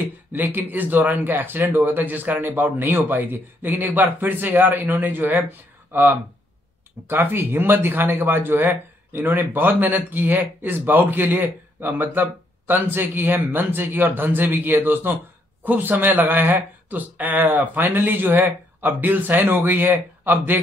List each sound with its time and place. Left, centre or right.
0.0 s speech: right